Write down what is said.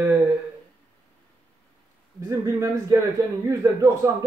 Bizim bilmemiz gerekenin %99.